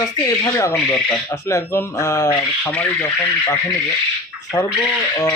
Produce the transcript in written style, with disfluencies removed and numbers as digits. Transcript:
আস্তে এভাবে আগানো দরকার। আসলে একজন খামারি যখন পাখি নেবে, সর্ব